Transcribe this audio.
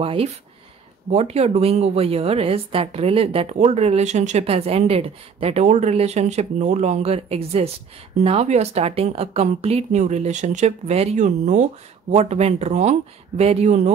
Wife. What you're doing over here is that that old relationship has ended. That old relationship no longer exists. Now you are starting a complete new relationship where you know what went wrong, where you know.